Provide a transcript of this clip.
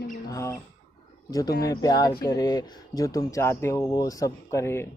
हाँ, जो तुम्हें प्यार करे, जो तुम चाहते हो वो सब करे।